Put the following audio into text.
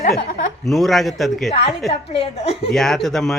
100 ಆಗುತ್ತೆ ಅದಕ್ಕೆ. ಖಾಲಿ ತಪ್ಪಲಿ ಅದು. ಯಾತದಮ್ಮ.